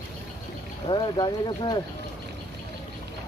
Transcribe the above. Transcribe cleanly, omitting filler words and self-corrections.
এই দাঁড়িয়ে গেছে।